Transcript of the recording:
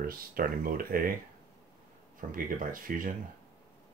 Starting mode A from Gigabyte's Fusion.